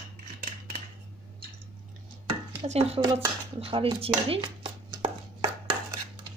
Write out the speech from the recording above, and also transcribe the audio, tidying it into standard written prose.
غادي نخلط الخليط ديالي.